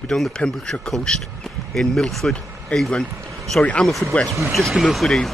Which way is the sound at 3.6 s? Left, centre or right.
Centre.